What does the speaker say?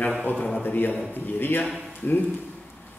Otra batería de artillería.